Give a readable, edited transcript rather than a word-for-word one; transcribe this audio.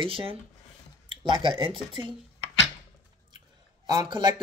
Like an entity. Collective.